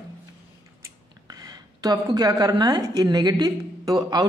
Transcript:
तो आपको क्या करना है, ये नेगेटिव तो आउट।